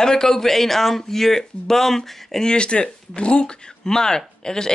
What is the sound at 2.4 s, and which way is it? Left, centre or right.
Speech, left.